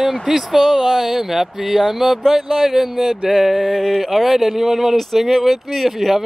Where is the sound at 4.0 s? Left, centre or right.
Centre.